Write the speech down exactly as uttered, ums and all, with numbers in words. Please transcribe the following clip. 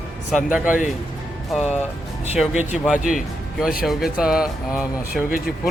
संध्याकाळी अ, शेवग्याची भाजी किंवा शेवग्याचा अ, शेवग्याची फुलं.